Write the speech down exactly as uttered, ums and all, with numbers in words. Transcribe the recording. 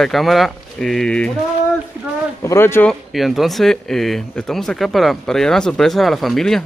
De cámara y aprovecho y entonces eh, estamos acá para, para llevar una sorpresa a la familia.